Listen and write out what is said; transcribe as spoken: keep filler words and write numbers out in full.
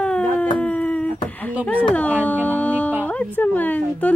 Hello. What's man?